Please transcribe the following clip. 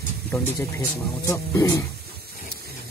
डन्डी चाहिँ फेसमा आउँछ।